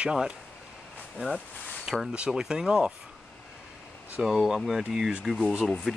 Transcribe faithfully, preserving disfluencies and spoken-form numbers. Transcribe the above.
Shot, and I turned the silly thing off. So I'm going to use Google's little video.